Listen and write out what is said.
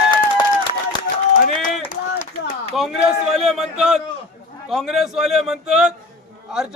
आणि काँग्रेसवाले म्हणतात.